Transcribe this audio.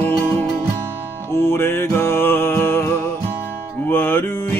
俺が悪い。